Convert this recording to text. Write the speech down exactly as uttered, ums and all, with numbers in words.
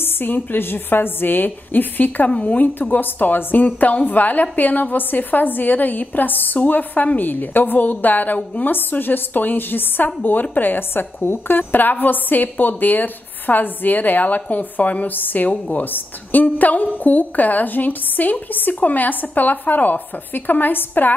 Simples de fazer e fica muito gostosa. Então vale a pena você fazer aí para sua família. Eu vou dar algumas sugestões de sabor para essa cuca, para você poder fazer ela conforme o seu gosto. Então, cuca, a gente sempre se começa pela farofa, fica mais prático.